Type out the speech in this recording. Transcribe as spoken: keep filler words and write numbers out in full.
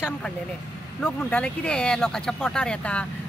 काडलेले. लोक म्हणटाले कितें हें लोकांच्या पोटार येता.